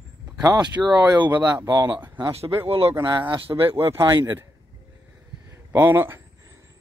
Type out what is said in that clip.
Cast your eye over that bonnet. That's the bit we're looking at. That's the bit we're painted. Bonnet.